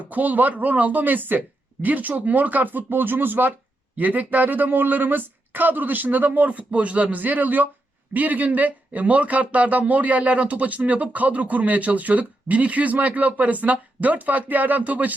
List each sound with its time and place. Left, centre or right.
0.0 s speech: right